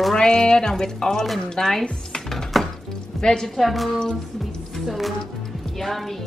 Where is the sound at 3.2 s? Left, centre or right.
Left.